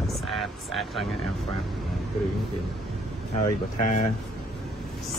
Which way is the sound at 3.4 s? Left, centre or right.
Left.